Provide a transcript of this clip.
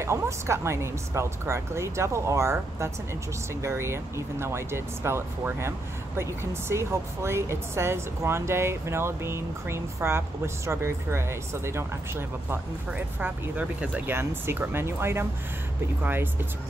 I almost got my name spelled correctly, double R. That's an interesting variant, even though I did spell it for him. But you can see, hopefully, it says Grande Vanilla Bean Cream Frappe with strawberry puree. So they don't actually have a button for it frappe either, because again, secret menu item. But you guys, it's